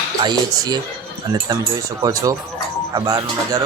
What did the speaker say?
આવીએ છીએ. અને તમે જોઈ શકો છો આ બહારનો નજારો.